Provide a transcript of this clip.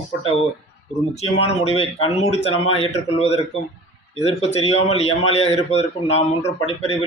உட்பட்ட ஒரு முக்கியமான முடிவை கண்மூடித்தனமாக ஏற்றுக்கொள்வதற்கும் எதிர்ப்பு தெரியாமல் ஏமாளியாக இருப்பதற்கும் நாம் ஒன்றும் படிப்பறிவு.